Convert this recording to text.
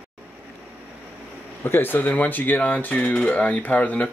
Okay, so then once you get on to, you power the Nook